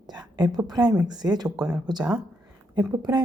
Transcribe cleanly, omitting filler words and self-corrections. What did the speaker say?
자, f'x의 조건을 보자. f'